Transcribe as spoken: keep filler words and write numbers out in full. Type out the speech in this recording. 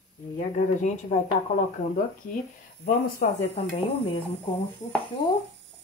E agora a gente vai tá colocando aqui. Vamos fazer também o mesmo com o chuchu.